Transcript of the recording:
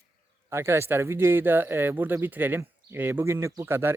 Arkadaşlar videoyu da burada bitirelim. Bugünlük bu kadar.